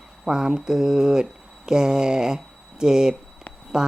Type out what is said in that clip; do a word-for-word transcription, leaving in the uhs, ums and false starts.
ความเกิด แก่ เจ็บ